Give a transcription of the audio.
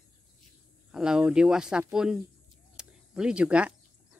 Kalau dewasa pun boleh juga.